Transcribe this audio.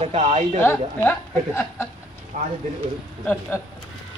ആദ്യം ഇതിന് ഒരു.